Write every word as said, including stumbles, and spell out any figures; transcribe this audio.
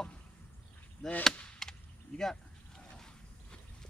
That you got.